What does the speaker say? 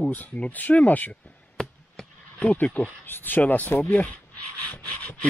No trzyma się. Tu tylko strzela sobie. I